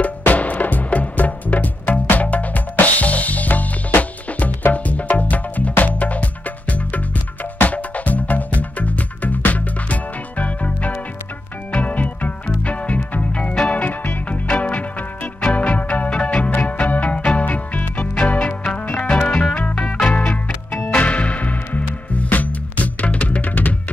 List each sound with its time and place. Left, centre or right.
0.2 s music: left